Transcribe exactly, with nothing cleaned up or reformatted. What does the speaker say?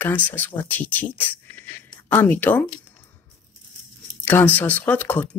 განსაზღვრა თითით, ამიტომ განსაზღვრათ.